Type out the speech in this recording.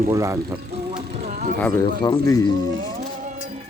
โบราณครับ พาไปของดี